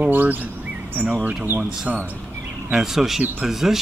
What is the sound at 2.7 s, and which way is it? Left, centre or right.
Speech, centre.